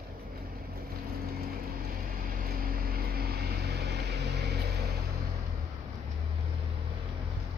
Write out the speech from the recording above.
(no speech)